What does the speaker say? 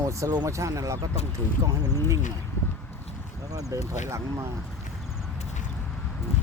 หมด slow motion เราก็ต้องถือกล้องให้มันนิ่งๆหน่อย แล้วก็เดินถอยหลังมา